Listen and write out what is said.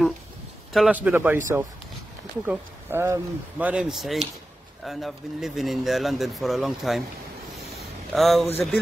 Tell us a bit about yourself. You can go. My name is Saeed, and I've been living in London for a long time. I was a